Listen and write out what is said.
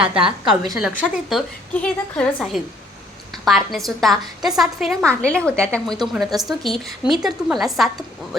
आता काव्याच्या लक्षात येतं की हे तर खरंच आहे. पार्थने सुद्धा त्या 7 फेऱ्या मारलेल्या होत्या, त्यामुळे तो म्हणत असतो की मी तर तुम्हाला 7